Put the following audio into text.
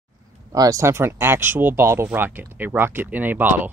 All right, it's time for an actual bottle rocket. A rocket in a bottle.